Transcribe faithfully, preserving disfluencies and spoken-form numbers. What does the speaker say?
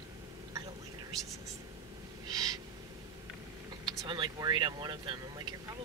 I don't like narcissists. So I'm like worried I'm one of them. I'm like, you're probably